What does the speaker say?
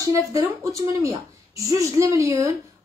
20000 درهم و800، 2 المليون.